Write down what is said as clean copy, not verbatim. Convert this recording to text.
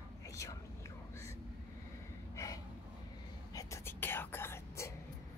Hey, ja, meine Haus. Hey, hat er dich geärgert?